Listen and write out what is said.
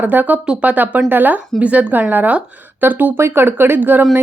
अर्धा कप तुपात आपण त्याला भिजत घालणार आहोत. तर तूपही कडकडीत गरम नाही.